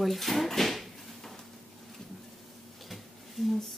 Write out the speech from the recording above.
Гольфа. У нас.